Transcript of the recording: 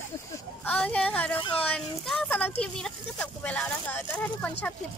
โอเคค่ะทุกคนก็สำหรับคลิปนี้นะคะก็จบกันไปแล้วนะคะ ก็ถ้าทุกคนชอบคลิป